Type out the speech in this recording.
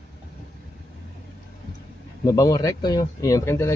Nos vamos recto yo, y enfrente de la